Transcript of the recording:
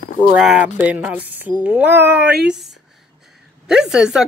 Grabbing a slice. This is a